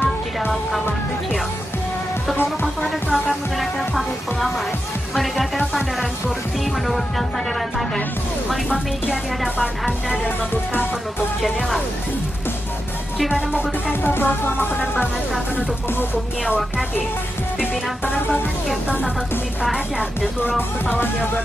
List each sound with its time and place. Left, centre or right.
2.8 s speech: centre
9.4 s speech: centre
10.2 s music: left
14.0 s music: left
20.9 s music: left